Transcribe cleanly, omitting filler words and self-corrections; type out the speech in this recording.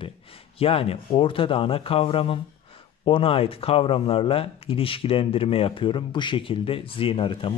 Yani ortada ana kavramım, ona ait kavramlarla ilişkilendirme yapıyorum. Bu şekilde zihin haritamı.